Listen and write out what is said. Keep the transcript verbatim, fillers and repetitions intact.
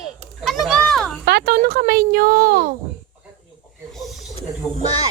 Ano ba? Patong ng kamay nyo. Ma.